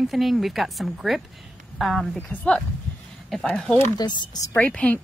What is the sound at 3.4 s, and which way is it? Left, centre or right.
Speech, centre.